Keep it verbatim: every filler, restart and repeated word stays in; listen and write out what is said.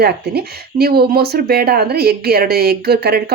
ಹಾಕ್ತೀನಿ. ನೀವು ಮೊಸರು ಬೇಡ ಅಂದರೆ ಎಗ್, ಎರಡು ಎಗ್ ಕರೆಕ್ಟ್.